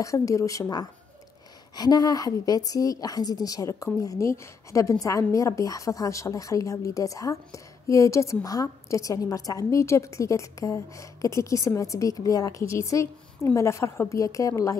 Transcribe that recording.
نديرو شمعة. هنا حبيباتي راح نزيد نشارككم، يعني هنا بنت عمي ربي يحفظها ان شاء الله يخلي لها وليداتها، جات أمها، جات يعني مرت عمي، جابت لي قالت لي كي سمعت بيك بلي راكي جيتي، مالا فرحوا بيا كامل الله.